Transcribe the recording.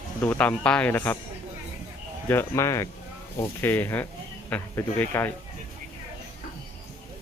ดูตามป้ายนะครับ เยอะมาก โอเคฮะ อ่ะ ไปดูใกล้ๆ